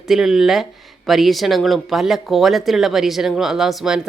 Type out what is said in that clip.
ത്തിലുള്ള പരീക്ഷണങ്ങളും പല കോലത്തിലുള്ള പരീക്ഷണങ്ങളും അള്ളാഹു സുബ്ഹാനഹു.